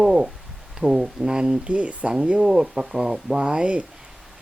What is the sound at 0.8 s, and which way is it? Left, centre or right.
Speech, centre.